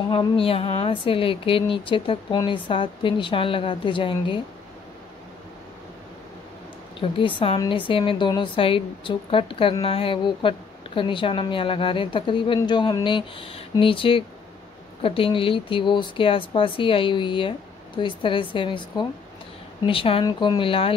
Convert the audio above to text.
हम यहाँ से लेके नीचे तक 6.75 पे निशान लगाते जाएंगे, क्योंकि सामने से हमें दोनों साइड जो कट करना है वो कट का निशान हम यहाँ लगा रहे हैं। तकरीबन जो हमने नीचे कटिंग ली थी वो उसके आसपास ही आई हुई है। तो इस तरह से हम इसको निशान को मिला।